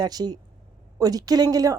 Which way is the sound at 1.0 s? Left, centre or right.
Right.